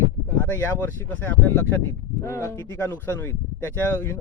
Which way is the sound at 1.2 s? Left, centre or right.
Left.